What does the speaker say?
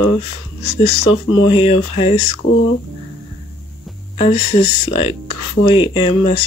Of the sophomore year of high school, and this is like 4 a.m. as